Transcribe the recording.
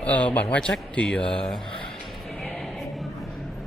Bản Wildtrak thì.